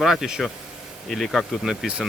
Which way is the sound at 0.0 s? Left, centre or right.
Centre.